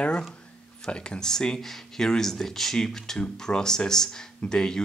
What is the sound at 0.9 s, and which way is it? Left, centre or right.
Speech, left.